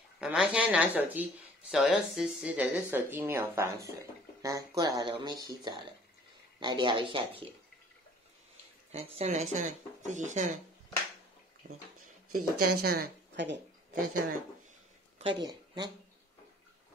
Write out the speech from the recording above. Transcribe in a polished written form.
妈妈现在拿手机，手又湿湿的，这手机没有防水。来，过来了，我们洗澡了，来聊一下天。来，上来，上来，自己上来，自己站上来，快点，站上来，快点，来。